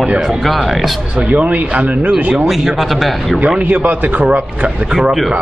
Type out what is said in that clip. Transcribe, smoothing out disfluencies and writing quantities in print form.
Wonderful guys. So you only, on the news, you only hear about the bad. You're right. You only hear about the corrupt cops.